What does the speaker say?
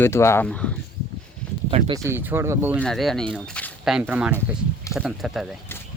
હતું આમાં, પણ પછી છોડવા બહુ એના રહે નહીં, એનો ટાઈમ પ્રમાણે પછી ખતમ થતા જાય.